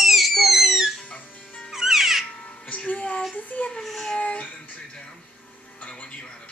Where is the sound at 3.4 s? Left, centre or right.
Left.